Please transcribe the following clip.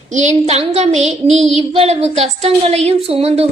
என் தங்கமே, நீ இவ்வளவு கஷ்டங்களையும் சுமந்து